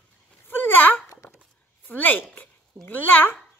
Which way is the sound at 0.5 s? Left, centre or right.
Left.